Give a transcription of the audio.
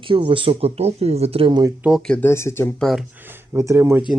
Високотокові, витримують токи 10 А, витримують і.